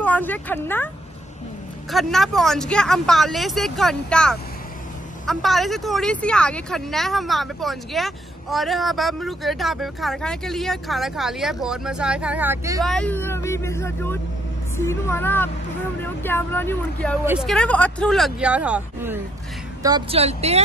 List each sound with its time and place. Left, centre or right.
0.0 s speech: centre
1.9 s speech: centre
12.9 s speech: centre